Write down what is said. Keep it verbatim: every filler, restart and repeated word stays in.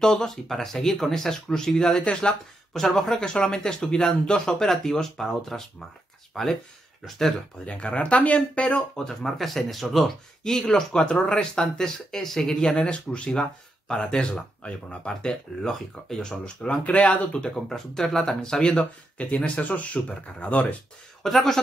Todos, y para seguir con esa exclusividad de Tesla, pues a lo mejor que solamente estuvieran dos operativos para otras marcas, ¿vale? Los Tesla podrían cargar también, pero otras marcas en esos dos. Y los cuatro restantes eh, seguirían en exclusiva para Tesla. Oye, por una parte, lógico, ellos son los que lo han creado, tú te compras un Tesla también sabiendo que tienes esos supercargadores. Otra cosa